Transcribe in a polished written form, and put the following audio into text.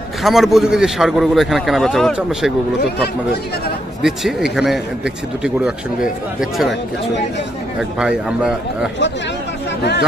খামার উপযোগী যে ষাঁড় গরুগুলো এখানে কেনা বেচা হচ্ছে, আমরা সেই গরুগুলো তথ্য আপনাদের দিচ্ছি। এখানে দেখছি দুটি গরু একসঙ্গে দেখছেন এক ভাই। আমরা।